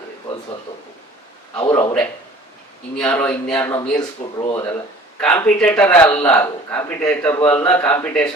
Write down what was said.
ಹೋಲಿಸೋದು ತಪ್ಪು. ಅವರು ಅವರೇ, ಇನ್ಯಾರೋ ಇನ್ಯಾರನ್ನೋ ಮೀರಿಸ್ಬಿಟ್ರು, ಅದೆಲ್ಲ ಕಾಂಪಿಟೇಟರ್ ಅಲ್ಲ. ಅದು ಕಾಂಪಿಟೇಟರು ಅಲ್ಲ, ಕಾಂಪಿಟೇಷನ್.